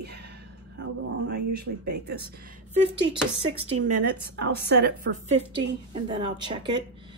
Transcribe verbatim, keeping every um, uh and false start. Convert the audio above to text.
How long I usually bake this? fifty to sixty minutes. I'll set it for fifty and then I'll check it.